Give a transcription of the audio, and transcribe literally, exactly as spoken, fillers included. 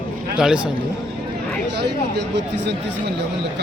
चाळीस सांगितले. चाळीस म्हणतात, बत्तीस आणि तीस म्हणलं म्हणलं.